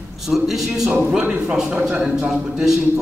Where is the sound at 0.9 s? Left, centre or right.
Right.